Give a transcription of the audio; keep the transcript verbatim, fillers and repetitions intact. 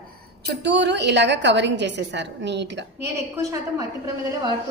చుట్టూరు ఇలాగా కవరింగ్ చేసేసారు నీట్గా. నేను ఎక్కువ శాతం మట్టి ప్రమిదలే వాడుతూ.